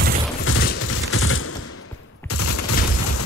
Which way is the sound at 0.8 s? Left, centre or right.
Left.